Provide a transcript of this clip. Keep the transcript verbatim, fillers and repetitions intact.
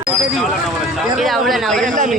இது அவ்வளோ நவர மீன்.